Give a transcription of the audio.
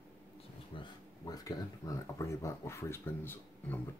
So it's worth getting. Right, I'll bring you back with free spins number